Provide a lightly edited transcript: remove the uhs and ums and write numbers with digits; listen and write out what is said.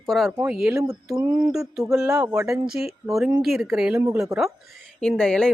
சூப்பராக இருக்கும். எலும்பு துண்டு துகளாக உடஞ்சி நொறுங்கி இருக்கிற எலும்புகளுக்கு இந்த இலை.